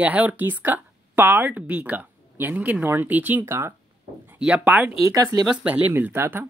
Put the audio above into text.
है और किसका, पार्ट बी का, यानी कि नॉन टीचिंग का या पार्ट ए का सिलेबस पहले मिलता था।